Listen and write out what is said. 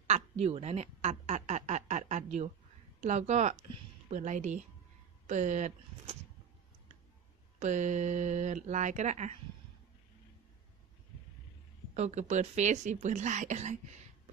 อัดอยู่นะเนี่ย อัดอัดอัดอัดอัดอัดอยู่ เราก็เปิดอะไรดี เปิดไลน์ก็ได้อะ โอเคเปิดเฟซสิ เปิดไลน์อะไร